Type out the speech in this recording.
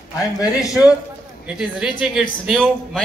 I am very sure it is reaching its new.